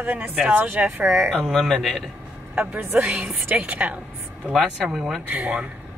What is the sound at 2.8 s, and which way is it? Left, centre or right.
Speech, right.